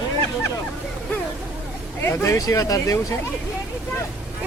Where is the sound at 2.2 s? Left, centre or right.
Left.